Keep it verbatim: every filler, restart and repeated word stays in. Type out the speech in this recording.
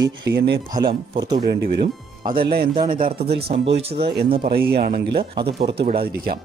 D N A ഫലം പുറത്തുവിടേണ്ടി വരും. അതല്ല എന്താണ് യഥാർത്ഥത്തിൽ സംഭവിച്ചത് എന്ന് പറയുകയാണെങ്കിൽ അത് പുറത്തുവിടാതിരിക്കാം.